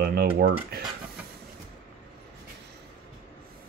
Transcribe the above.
I know work.